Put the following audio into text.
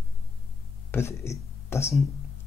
But it doesn't.